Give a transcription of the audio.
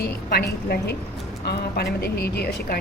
पाणी घेतलं आहे. पाण्यामध्ये ही जी अशी काळी.